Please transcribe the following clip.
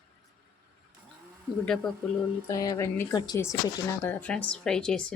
గుడ్డపప్పులు, ఉల్లిపాయ అవన్నీ కట్ చేసి పెట్టినా కదా ఫ్రెండ్స్, ఫ్రై చేసి.